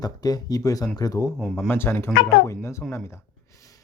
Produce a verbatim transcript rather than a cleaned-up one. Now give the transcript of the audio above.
답게 이 부에서는 그래도 어, 만만치 않은 경기를 하고 있는 성남이다.